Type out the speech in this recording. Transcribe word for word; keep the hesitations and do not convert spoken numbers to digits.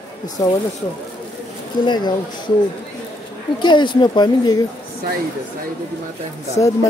Pessoal, olha só. Que legal, show. O que é isso, meu pai? Me diga. Saída, saída de maternidade. Saída de